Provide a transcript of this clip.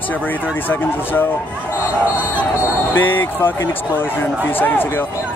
Every 30 seconds or so. Big fucking explosion a few seconds ago.